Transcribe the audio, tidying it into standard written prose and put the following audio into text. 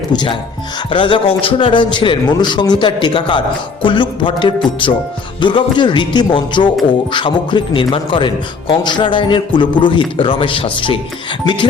পূজায়। রাজা কংসনারায়ণ ছিলেন মনুসংহিতার টিকাকার কুল্লুক ভট্টের পুত্র। দুর্গাপুজোর রীতি, মন্ত্র ও সামগ্রিক নির্মাণ করেন কংসনারায়ণের কুলপুরোহিত রমেশ শাস্ত্রী। মিথিলা।